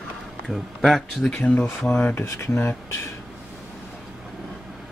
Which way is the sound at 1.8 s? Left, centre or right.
Left.